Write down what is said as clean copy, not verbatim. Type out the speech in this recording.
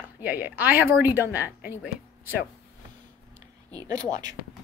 Yeah. I have already done that anyway. So, yeah, let's watch.